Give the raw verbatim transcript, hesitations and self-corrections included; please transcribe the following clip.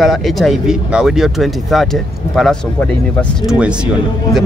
H I V ng'aweddeyo twenty thirty, Pallaso nkwadde university tour ensi yonna. Nze.